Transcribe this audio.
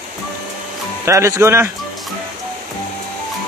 Tara, let's go na.